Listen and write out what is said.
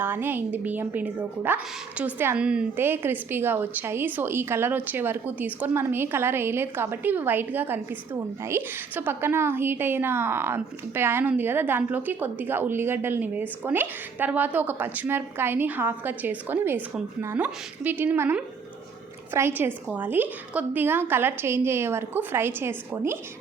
అలానే అయింది బియ్యం పిండితో కూడా. చూస్తే అంతే క్రిస్పీగా వచ్చాయి. సో ఈ కలర్ వచ్చే వరకు తీసుకొని, మనం ఏ కలర్ వేయలేదు కాబట్టి ఇవి వైట్గా కనిపిస్తూ ఉంటాయి. సో పక్కన హీట్ అయిన ప్యాన్ ఉంది కదా, దాంట్లోకి కొద్దిగా ఉల్లిగడ్డల్ని వేసుకొని తర్వాత ఒక పచ్చిమిరపకాయని హాఫ్గా చేసుకొని వేసుకుంటున్నాను. వీటిని మనం ఫ్రై చేసుకోవాలి. కొద్దిగా కలర్ చేంజ్ అయ్యే వరకు ఫ్రై చేసుకొని.